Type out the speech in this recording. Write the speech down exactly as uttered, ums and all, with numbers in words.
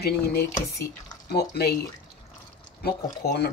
Nyinaa kesi mo mɛyi mo kɔkɔɔ no.